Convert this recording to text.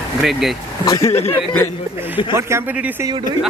Great guy. Great guy. What campaign did you say you were doing?